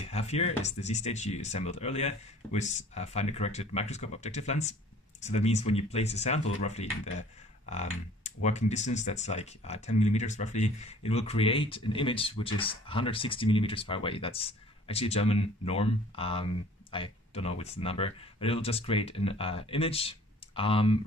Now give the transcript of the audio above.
Have here is the Z-stage you assembled earlier with a finder corrected microscope objective lens. So that means when you place a sample roughly in the working distance, that's like 10 millimeters roughly, it will create an image which is 160 millimeters far away. That's actually a German norm. I don't know what's the number, but it will just create an image.